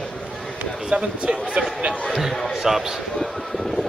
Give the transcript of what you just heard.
7-2, 7-0. Subs.